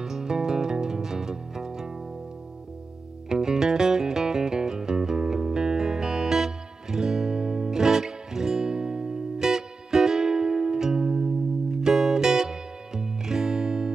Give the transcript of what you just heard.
(no speech)